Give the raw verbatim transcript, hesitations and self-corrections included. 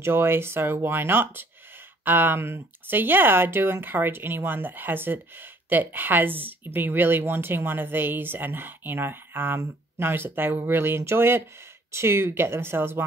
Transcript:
Enjoy, so why not? Um, so yeah, I do encourage anyone that has it, that has been really wanting one of these and, you know, um, knows that they will really enjoy it, to get themselves one.